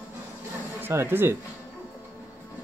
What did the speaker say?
صالح تزيد.